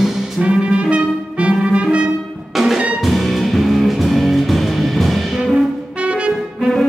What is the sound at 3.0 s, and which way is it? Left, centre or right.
Music, centre.